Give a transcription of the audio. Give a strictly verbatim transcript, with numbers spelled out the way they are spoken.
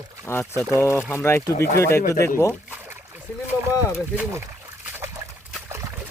আচ্ছা, তো আমরা একটু বিক্রয়টা একটু দেখবো। বেসিলিম মামা, বেসিলিম।